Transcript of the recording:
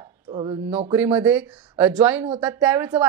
नोकरीमध्ये जॉईन होतात त्यावेळचं.